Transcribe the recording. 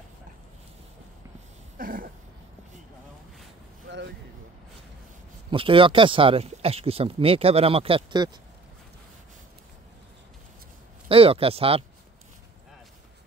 Most ő a keszár, esküszöm, miért keverem a kettőt? Ő a keszár.